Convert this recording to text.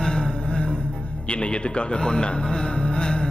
என்னை எதுக்காக கொன்ன?